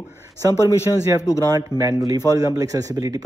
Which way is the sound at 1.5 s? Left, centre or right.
Right.